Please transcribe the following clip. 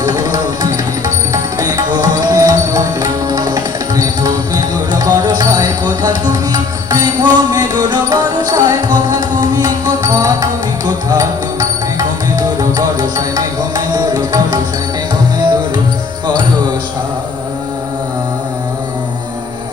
তুমি? মেঘ মেদুর, মেঘ মেদুর বরষায় কোথা তুমি? মেঘ মেদুর বরষায় কোথা তুমি, কোথা তুমি, কোথা তুমি? মেঘ মেদুর বরষায়, মেঘ মেদুর বরষায়, মেঘ মেদুর বরষায়।